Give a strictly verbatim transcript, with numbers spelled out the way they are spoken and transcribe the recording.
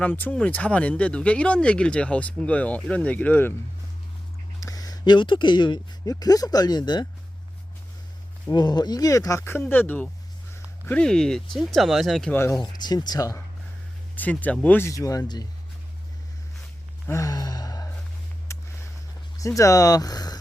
충분히 잡아낸데도 이런 얘기를 제가 하고 싶은 거예요. 이런 얘기를. 얘 어떻게 얘, 얘 계속 달리는데? 와, 이게 다 큰데도. 그리 진짜 많이 생각해봐요. 진짜 진짜 무엇이 중요한지. 아, 진짜.